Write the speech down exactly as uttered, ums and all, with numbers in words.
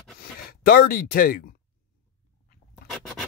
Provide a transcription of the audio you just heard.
thirty-two.